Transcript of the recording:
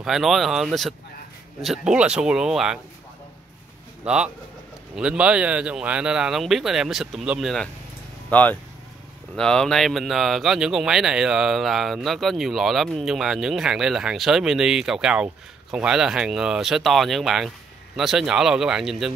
Phải nói nó xịt bú là xu luôn các bạn. Đó, lính mới ngoài nó ra nó không biết nó đem nó xịt tùm lum vậy nè. Rồi hôm nay mình có những con máy này là nó có nhiều loại lắm, nhưng mà những hàng đây là hàng sới mini cào cào, không phải là hàng sới to nha các bạn. Nó sới nhỏ thôi các bạn nhìn trên.